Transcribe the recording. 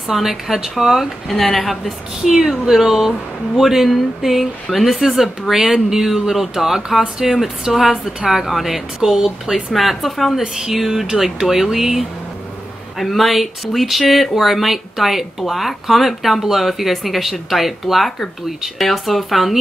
Sonic Hedgehog. And then I have this cute little wooden thing. And this is a brand new little dog costume. It still has the tag on it. Gold placemat. I also found this huge like doily. I might bleach it or I might dye it black. Comment down below if you guys think I should dye it black or bleach it. I also found